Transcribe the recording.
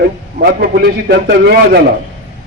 महात्मा फुलेंशी त्यांचा विवाह झाला.